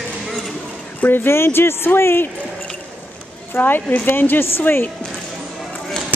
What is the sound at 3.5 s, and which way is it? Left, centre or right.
Speech, left.